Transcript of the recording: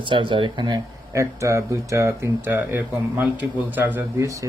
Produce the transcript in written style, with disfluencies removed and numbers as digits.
Charger, এখানে একটা, দুইটা, তিনটা এরকম মাল্টিপল চার্জার দিয়ে সে।